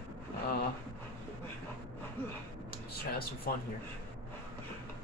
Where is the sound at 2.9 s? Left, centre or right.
Left.